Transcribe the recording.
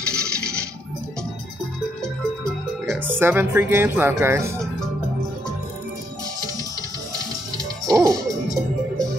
We got 7 free games left, guys. Oh.